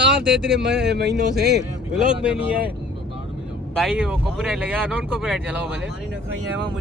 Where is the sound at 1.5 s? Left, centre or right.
Centre.